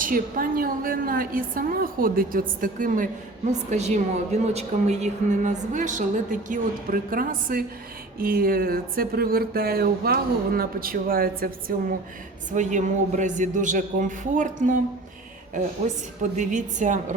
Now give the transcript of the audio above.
Пані Олена і сама ходить от з такими, ну скажімо, віночками їх не назвеш, але такі от прикраси, і це привертає увагу, вона почувається в цьому своєму образі дуже комфортно. Ось подивіться.